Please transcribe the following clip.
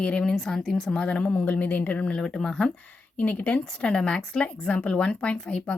இறைவனின் சாந்தியும் சமாதானமும் உங்கள் மீது என்றென்றும் நிலவட்டுமாக. இன்றைக்கி 10th standard மேக்ஸில் எக்ஸாம்பிள் 1.5.